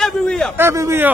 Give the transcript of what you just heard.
Everywhere. Everywhere.